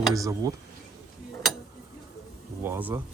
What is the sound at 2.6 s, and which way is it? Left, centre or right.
Speech, centre.